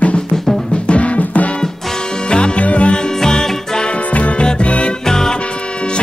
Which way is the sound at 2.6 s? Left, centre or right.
Left.